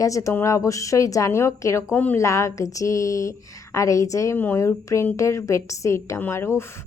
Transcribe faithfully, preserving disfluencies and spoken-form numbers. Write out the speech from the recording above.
ঠিক আছে, তোমরা অবশ্যই জানিও কীরকম লাগছে। আর এই যে ময়ূর প্রিন্টের বেডশিট আমার, উফ।